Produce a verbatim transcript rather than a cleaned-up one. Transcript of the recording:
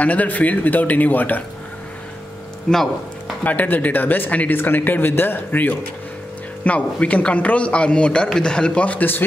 Another field without any water. Now started the database and it is connected with the Rio. Now we can control our motor with the help of this switch.